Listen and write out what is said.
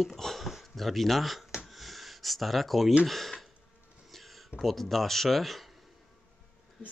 O, drabina, stara, komin, poddasze.